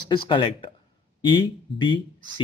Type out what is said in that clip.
Is collector. E, B, C.